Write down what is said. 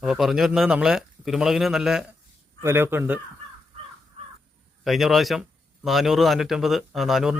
അപ്പോൾ പറഞ്ഞു വരുന്നത് നമ്മളെ കുരുമുളകിന് നല്ല വിലയൊക്കെ ഉണ്ട്. കഴിഞ്ഞ പ്രാവശ്യം 400, 450, 400-ന്.